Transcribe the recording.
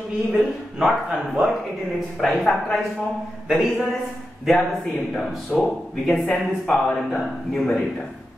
We will not convert it in its prime factorized form. The reason is they are the same term. So we can send this power in the numerator.